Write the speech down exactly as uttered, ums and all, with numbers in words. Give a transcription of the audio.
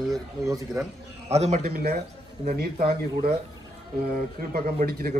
யோசிக்கிறேன். அது மட்டும் இல்லை, இந்த நீர் தாங்கி கூட கீழ்ப்பக்கம் வெடிச்சிருக்கிற.